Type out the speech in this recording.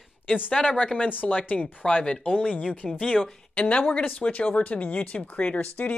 Instead, I recommend selecting private, only you can view, and then we're going to switch over to the YouTube Creator Studio.